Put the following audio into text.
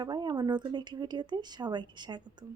সবাই আমার নতুন একটি ভিডিওতে সবাইকে স্বাগতম।